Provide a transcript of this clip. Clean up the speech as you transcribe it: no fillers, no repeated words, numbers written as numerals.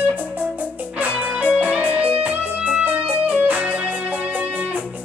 (no speech)